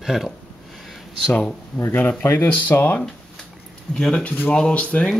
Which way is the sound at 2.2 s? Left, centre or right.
Left.